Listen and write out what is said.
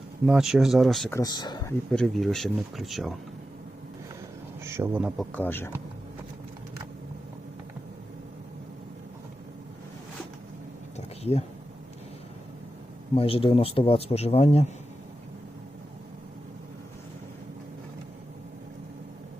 Наче зараз якраз і перевірю, ще не включав. Що вона покаже. Так, є. Майже 90 Вт споживання.